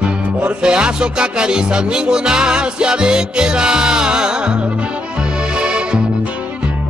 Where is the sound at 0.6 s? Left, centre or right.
Centre.